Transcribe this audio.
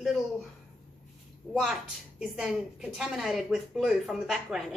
Little white is then contaminated with blue from the background.